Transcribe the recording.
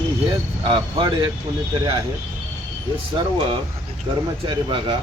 हे फड एक कोणीतरी आहे. हे सर्व कर्मचारी बघा.